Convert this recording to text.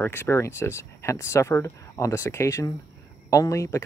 Experiences, hence suffered on this occasion only because.